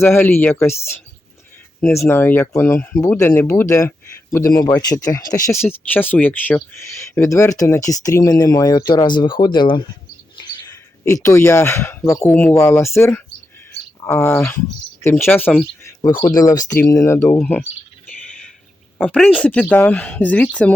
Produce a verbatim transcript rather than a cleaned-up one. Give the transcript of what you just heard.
Взагалі якось не знаю, як воно буде, не буде. Будемо бачити. Та ще часу, якщо відверто, на ті стріми немає. Ото раз виходила. І то я вакуумувала сир, а тим часом виходила в стрім ненадовго. А в принципі, да, звідси.